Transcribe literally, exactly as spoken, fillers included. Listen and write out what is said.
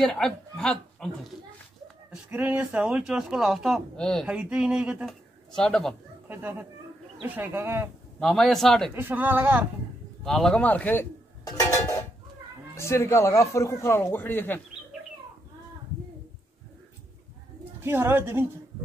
Yar cab, maxaad cuntay? Iskriin iyo sandwich oo isku laabto. Ee. Haydayna iga da. Saadhe bal. Kada kada. Ishay kaga. Naamaya saadhe. Isha maa laga arkay? Aa lagama arkay. Siligaa lagaa furi ku kalaa lagu xidhiya kan. Kii hore waa dabinta.